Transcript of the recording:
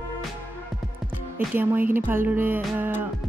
এতিয়া মই এইখিনি ভালদৰে।